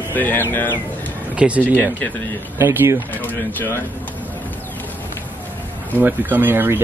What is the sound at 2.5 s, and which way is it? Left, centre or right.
Speech, right.